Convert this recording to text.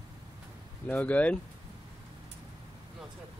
No good? No, it's gonna.